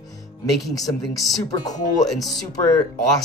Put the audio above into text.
Making something super cool and super awesome.